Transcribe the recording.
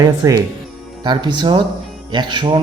আছে। তাৰপিছত একশ্যন।